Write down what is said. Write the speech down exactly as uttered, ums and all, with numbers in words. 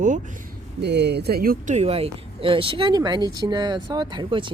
네, 자, 육도 요 아이. 어, 시간이 많이 지나서 달궈진.